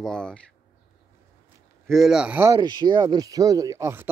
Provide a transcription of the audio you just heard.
Var. Belə hər şeyə bir söz axtarır.